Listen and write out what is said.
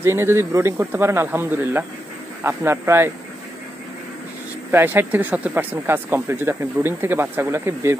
জেনে যদি ব্রুডিং করতে পারেন, আলহামদুলিল্লাহ আপনার প্রায় 60 থেকে 70% কাজ কমপ্লিট, যদি আপনি ব্রুডিং থেকে বাচ্চাগুলোকে বের।